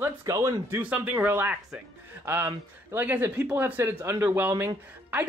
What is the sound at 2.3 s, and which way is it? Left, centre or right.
Speech, right.